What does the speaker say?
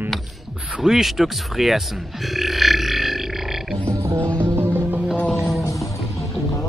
Frühstücksfressen.